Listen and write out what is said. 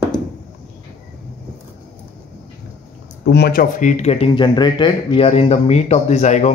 Too much of heat getting generated. We are in the meat of the